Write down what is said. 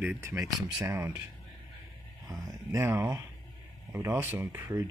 To make some sound. Now, I would also encourage